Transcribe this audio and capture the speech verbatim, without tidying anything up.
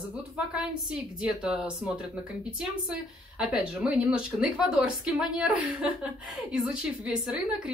В вакансии, где-то смотрят на компетенции. Опять же, мы немножечко на эквадорский манер, изучив весь рынок,